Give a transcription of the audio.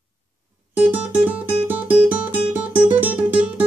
(no speech)